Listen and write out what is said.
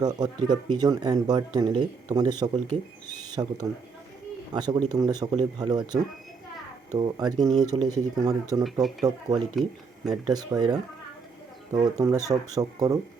Adrika pigeon and bird চ্যানেলে তোমাদের সকলকে স্বাগতম। আশা করি তোমরা সকলে ভালো আছো। তো আজকে নিয়ে চলে এসেছি তোমাদের জন্য top top quality Madras পায়রা। তো তোমরা সব শখ করো।